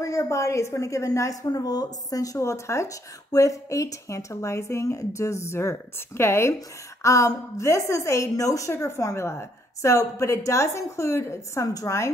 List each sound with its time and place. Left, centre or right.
0.0 s a woman's voice: left
7.0 s a woman's voice: left
11.6 s a woman's voice: left